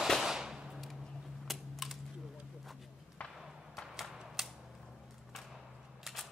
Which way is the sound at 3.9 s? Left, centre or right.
Centre.